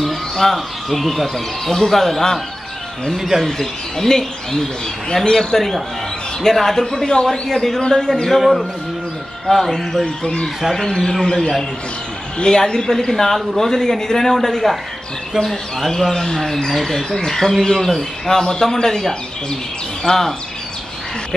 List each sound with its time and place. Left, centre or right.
0.0 s speech: centre
3.2 s speech: centre
3.4 s speech: centre
5.2 s a man's voice: left
6.6 s speech: centre
8.3 s speech: centre
10.0 s a man's voice: left
12.4 s a man's voice: left
12.9 s speech: centre
16.1 s speech: centre
18.3 s speech: centre